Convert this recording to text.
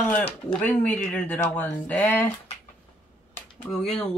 500ml를 넣으라고 하는데 여기는.